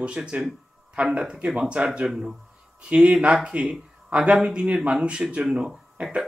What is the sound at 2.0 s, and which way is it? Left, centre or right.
Speech, centre.